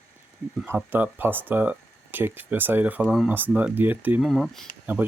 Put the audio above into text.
Hatta pasta, kek vesaire falan, aslında diyetteyim ama yapacak.